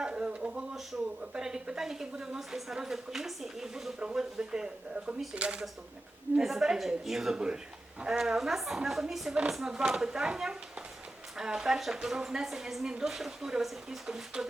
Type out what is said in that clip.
Оголошу перелік питань, які буде вноситись на розгляд комісії, і буду проводити комісію як заступник. Не заперечуєте? Не заперечую. У нас на комісію винесено два питання. Перше — про внесення змін до структури Васильківської міської.